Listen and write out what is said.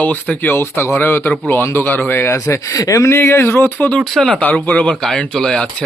অবস্থা কি অবস্থা, ঘরের ভেতরে পুরো অন্ধকার হয়ে গেছে। এমনি গাইজ রোদ ফোদ উঠছে না, তার উপরে আবার কারেন্ট চলে যাচ্ছে।